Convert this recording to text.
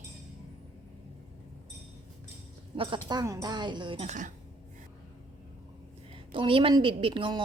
แล้วก็ตั้งได้เลยนะคะ ตรงนี้มันบิดบิดงอ